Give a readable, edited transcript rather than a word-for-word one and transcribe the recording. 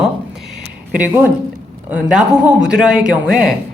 그리고 나부호 무드라의 경우에